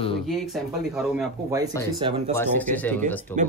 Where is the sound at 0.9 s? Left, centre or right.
Centre.